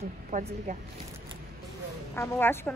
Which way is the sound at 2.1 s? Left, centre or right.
Centre.